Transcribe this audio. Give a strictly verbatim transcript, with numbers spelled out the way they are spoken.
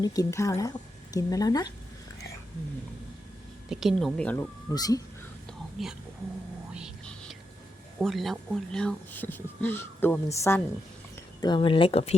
นี่กินข้าวแล้ว กินไปแล้วนะ อืม จะกินขนมอีกเหรอลูก ดูสิท้องเนี่ย โอ้ย อ้วนแล้วอ้วนแล้ว ตัวมันสั้น ตัวมันเล็กกว่าพี่